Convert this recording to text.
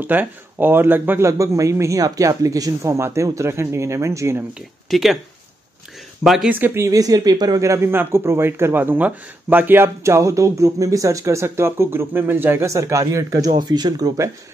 होता है और लगभग लगभग मई में ही आपके एप्लीकेशन फॉर्म आते हैं उत्तराखंड ANM and GNM के, ठीक है। बाकी इसके previous year paper वगैरह भी मैं आपको प्रोवाइड करवा दूंगा। बाकी आप चाहो तो ग्रुप में भी सर्च कर सकते हो, आपको ग्रुप में मिल जाएगा, सरकारी हट का जो ऑफिशियल ग्रुप है।